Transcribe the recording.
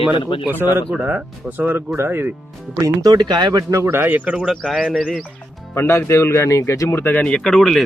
మనకు కొస వరకు కూడా ఇది ఇప్పుడు ఇంతోటి కాయ పట్టినా కూడా ఎక్కడ కూడా కాయ అనేది పండాకు తెగులు కానీ గజ్జి ముడత కానీ ఎక్కడ కూడా లేదు.